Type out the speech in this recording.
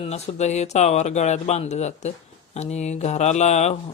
त्यांना सुद्धा हे चावार गळ्यात बांधलं जातं आणि घराला.